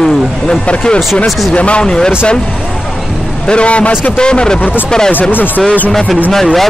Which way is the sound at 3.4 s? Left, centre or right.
Left.